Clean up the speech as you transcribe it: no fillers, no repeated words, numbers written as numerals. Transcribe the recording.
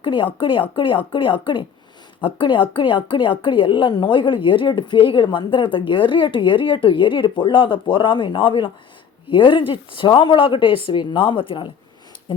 அக்கினி, அக்கினி, அக்கினி, அக்கினி, அக்கினி, அக்கினி, அக்கினி, அக்கினி, அக்கினி. எல்லா நோய்களும் எரியட்டு, பேய்கள் மந்திரத்தை எரியட்டு, எரியட்டு, எரியட்டு. பொல்லாத பொறாமை நாவிலாம் எரிஞ்சு சாம்பலாகட்டும் இயேசுவின் நாமத்தினால.